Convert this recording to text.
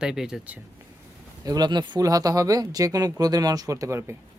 পেয়ে যাচ্ছেন। এগুলো আপনার ফুল হাতা হবে, যে কোনো গ্রোথের মানুষ পরতে পারবে।